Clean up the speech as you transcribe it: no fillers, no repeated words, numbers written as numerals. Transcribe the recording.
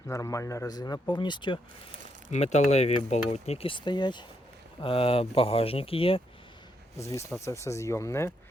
Нормальна резина повністю. Металеві болотники стоять. Багажник є. Звісно, це все зйомне.